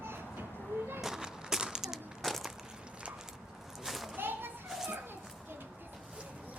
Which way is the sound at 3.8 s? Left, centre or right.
Centre.